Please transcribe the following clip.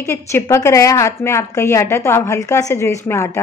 कि चिपक रहा है हाथ में आपका ये आटा, तो आप हल्का सा जो इसमें आटा।